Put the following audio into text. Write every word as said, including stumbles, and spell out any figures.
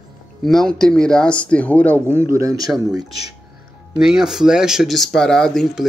Não temerás terror algum durante a noite, nem a flecha disparada em pleno.